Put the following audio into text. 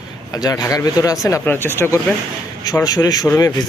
আর যারা ঢাকার ভিতরে আছেন, আপনারা চেষ্টা করবেন সরাসরি শোরুমে ভিজিট।